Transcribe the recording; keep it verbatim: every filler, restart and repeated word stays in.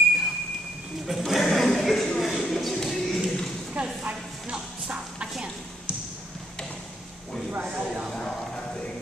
Because I, no, stop, I can't. Wait, so now I have to.